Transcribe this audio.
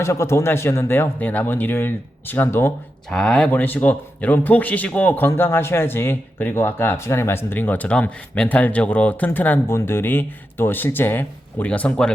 하셨고 더운 날씨였는데요. 네, 남은 일요일 시간도 잘 보내시고 여러분 푹 쉬시고 건강하셔야지. 그리고 아까 앞 시간에 말씀드린 것처럼 멘탈적으로 튼튼한 분들이 또 실제 우리가 성과를